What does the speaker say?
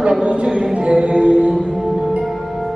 女傳奇。